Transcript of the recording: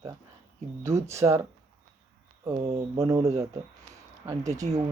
की दूधसार बनवलं जातं आणि त्याची.